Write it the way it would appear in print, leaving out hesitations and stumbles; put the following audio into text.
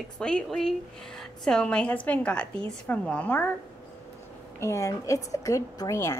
Lately. So my husband got these from Walmart, and it's a good brand.